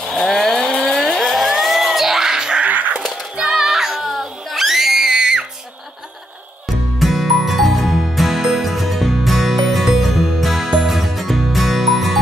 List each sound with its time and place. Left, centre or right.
0.1 s vehicle: centre
0.9 s music: centre
2.6 s a sound: right
3.3 s music: centre
7.0 s music: centre